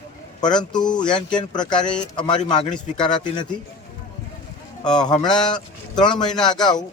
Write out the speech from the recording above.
પરંતુ N can પ્રકારે અમારી માગણી સ્વીકારાતી નથી. હમણાં 3 મહિના અગાઉ.